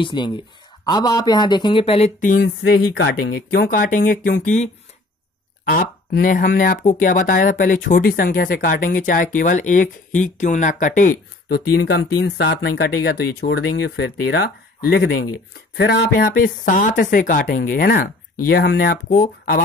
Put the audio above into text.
लेंगे। अब आप यहां देखेंगे पहले 3 से ही काटेंगे। क्यों काटेंगे? क्योंकि हमने आपको क्या बताया था, पहले छोटी संख्या से काटेंगे, चाहे केवल एक ही क्यों ना कटे। तो 3 कम 3 7 नहीं कटेगा तो ये छोड़ देंगे, फिर 13 लिख देंगे। फिर आप यहाँ पे 7 से काटेंगे, है ना, यह हमने आपको अब।